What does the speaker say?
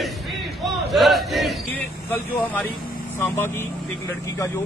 ये कल जो हमारी सांबा की एक लड़की का जो